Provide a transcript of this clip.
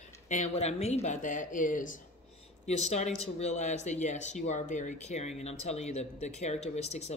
And what I mean by that is you're starting to realize that, yes, you are very caring. And I'm telling you the characteristics of